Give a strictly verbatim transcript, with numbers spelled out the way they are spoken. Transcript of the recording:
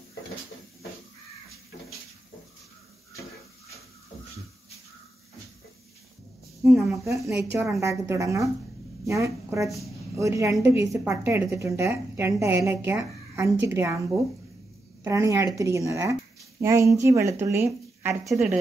ഇനി നമുക്ക് നെയ്ച്ചോറുണ്ടാക്കി തുടങ്ങാം. ഞാൻ കുറച്ച് ഒരു രണ്ട് പീസ് പട്ട എടുത്തിട്ടുണ്ട്, രണ്ട് ഏലക്ക, അഞ്ച് ഗ്രാമ്പു, ഇത്രയാണ് ഞാൻ എടുത്തിരിക്കുന്നത്. ഞാൻ ഇഞ്ചി വെളുത്തുള്ളിയും അരച്ചതിടുക.